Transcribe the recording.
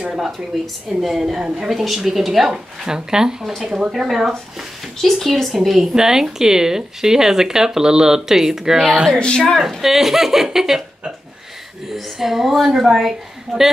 In about 3 weeks, and then everything should be good to go. Okay. I'm gonna take a look at her mouth. She's cute as can be. Thank you. She has a couple of little teeth growing. Yeah, they're sharp. She's got a little underbite.